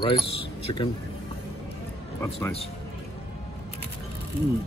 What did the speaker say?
Rice, chicken, that's nice.